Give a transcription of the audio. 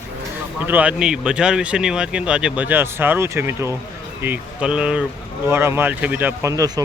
મિત્રો, આજની બજાર વિશેની વાત કરીએ તો આજે બજાર સારું છે મિત્રો. એ કલરવાળા માલ છે બીજા 1500.